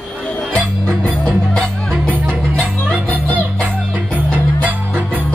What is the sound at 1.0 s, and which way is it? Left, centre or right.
Music, left.